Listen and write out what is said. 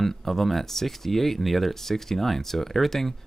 One of them at 68 and the other at 69. So everything